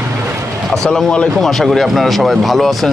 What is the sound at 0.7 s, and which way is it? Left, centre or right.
Speech, centre.